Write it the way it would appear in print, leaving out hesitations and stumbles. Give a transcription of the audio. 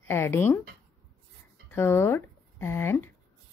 Adding third and